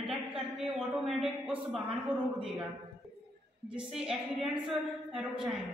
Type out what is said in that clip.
Detect करके automatic उस वाहन को रोक देगा, जिससे एक्सीडेंट्स रुक जाएंगे।